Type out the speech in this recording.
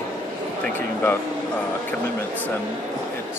Thinking about commitments, and it's